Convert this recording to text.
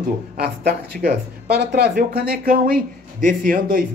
As táticas para trazer o canecão, hein? Desse ano.